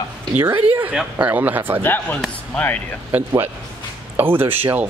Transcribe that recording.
Your idea? Yep. All right, well, I'm gonna high five you. That was my idea. And what? Oh, those shelves.